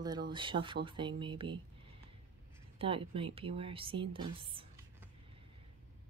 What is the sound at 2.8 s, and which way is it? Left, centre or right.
Speech, centre.